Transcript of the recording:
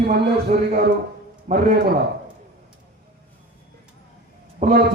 మల్లేశ్వరి గారు మర్రేముల. పుల్లల.